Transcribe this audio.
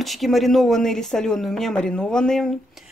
Огурчики маринованные или соленые, у меня маринованные.